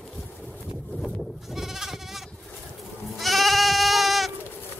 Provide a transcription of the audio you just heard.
(no speech)